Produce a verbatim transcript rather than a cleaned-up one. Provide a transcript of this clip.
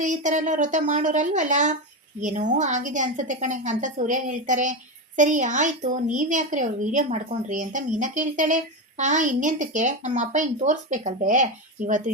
ಈ ಥರ ಎಲ್ಲ ವ್ರತ ಮಾಡೋರಲ್ವಲ್ಲ, ಏನೋ ಆಗಿದೆ ಅನ್ಸುತ್ತೆ ಕಣೆ ಅಂತ ಸೂರ್ಯ ಹೇಳ್ತಾರೆ. ಸರಿ ಆಯಿತು, ನೀವ್ಯಾಕ್ರಿ ಅವ್ರು ವೀಡಿಯೋ ಮಾಡ್ಕೊಂಡ್ರಿ ಅಂತ ಮೀನಾ ಕೇಳ್ತಾಳೆ. ಆ ಇನ್ನೆಂತಕ್ಕೆ, ನಮ್ಮ ಅಪ್ಪ ಹಿಂಗೆ ತೋರಿಸ್ಬೇಕಲ್ವೇ ಇವತ್ತು.